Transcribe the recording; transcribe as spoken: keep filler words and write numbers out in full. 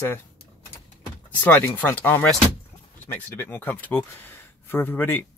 The sliding front armrest just makes it a bit more comfortable for everybody.